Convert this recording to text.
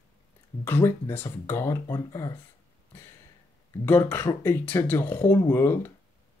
Greatness of God on earth. God created the whole world.